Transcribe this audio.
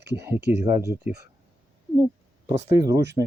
якихось гаджетів. Ну, простий, зручний.